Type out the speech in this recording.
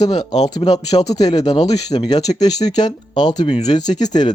6066 TL'den alış işlemi gerçekleştirirken 6158 TL.